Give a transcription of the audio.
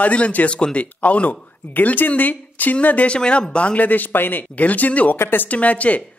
పదిలం చేసుకుంది. అవును, గెలిచింది చిన్న దేశమైన బంగ్లాదేశ్ పైనే. గెలిచింది ఒక టెస్ట్ మ్యాచే.